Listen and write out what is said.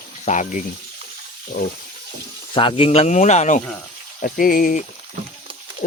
Saging. Oh. Saging lang muna, no? Kasi.